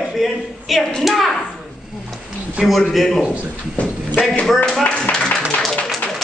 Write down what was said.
Been. If not, he would have did more. Thank you very much.